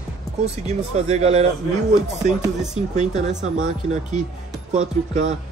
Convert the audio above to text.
Conseguimos fazer, galera, 1850 nessa máquina aqui, 4K.